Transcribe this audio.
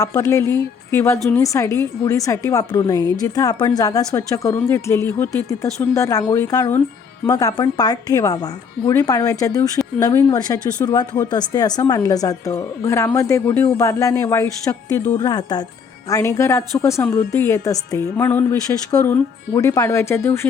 वापरलेली किंवा जुनी साडी गुढीसाठी वापरू नये. जिथं आपण जागा स्वच्छ करून घेतलेली होती तिथं सुंदर रांगोळी काढून मग आपण पाट ठेवावा. गुढीपाडव्याच्या दिवशी नवीन वर्षाची सुरुवात होत असते असं मानलं जातं. घरामध्ये गुढी उभारल्याने वाईट शक्ती दूर राहतात आणि घरात सुखसमृद्धी येत असते. म्हणून विशेष करून गुढीपाडव्याच्या दिवशी.